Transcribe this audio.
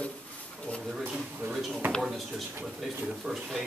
Well, the original ordinance just was basically the first page.